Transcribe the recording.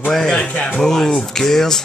Way. Move, Gills.